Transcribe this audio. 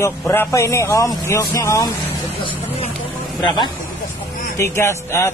Berapa ini Om kiosnya Om? Berapa?